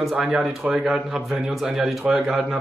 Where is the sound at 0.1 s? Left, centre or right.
Centre.